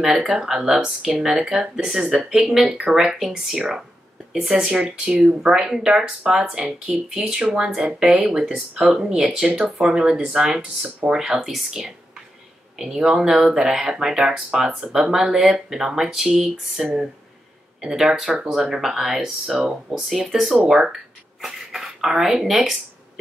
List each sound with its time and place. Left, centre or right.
0.0 s speech: centre
3.5 s speech: centre